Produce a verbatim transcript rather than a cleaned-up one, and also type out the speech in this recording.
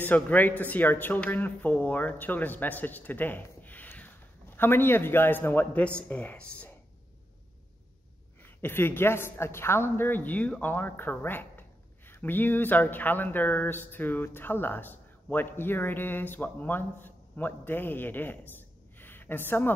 So great to see our children for Children's Message today. How many of you guys know what this is? If you guessed a calendar, you are correct. We use our calendars to tell us what year it is, what month, what day it is. And some of